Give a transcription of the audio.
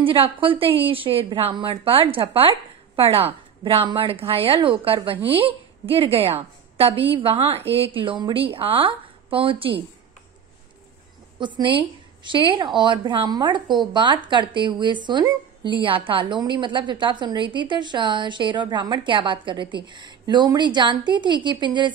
पिंजरा खुलते ही शेर ब्राह्मण पर झपट पड़ा। ब्राह्मण घायल होकर वहीं गिर गया। तभी वहां एक लोमड़ी आ पहुंची। उसने शेर और ब्राह्मण को बात करते हुए सुन लिया था। लोमड़ी मतलब चुपचाप सुन रही थी, तो शेर और ब्राह्मण क्या बात कर रही थी। लोमड़ी जानती थी कि पिंजरे।